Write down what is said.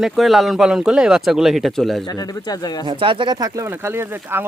করে লালন পালন করলে এই বাচ্চাগুলো হিটে চলে আসবে। চারটা নিপল চার জায়গায়। হ্যাঁ, চার জায়গায় থাকলে না, খালি এই যে।